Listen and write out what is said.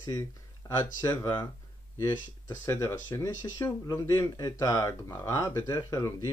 עד 7 יש את הסדר השני, ששוב לומדים את הגמרא, בדרך כלל לומדים.